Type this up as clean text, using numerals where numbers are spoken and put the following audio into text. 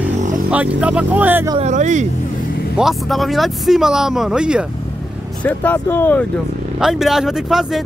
Aqui dá pra correr, galera, aí. Nossa, dá pra vir lá de cima lá, mano. Olha. Você tá doido. A embreagem vai ter que fazer.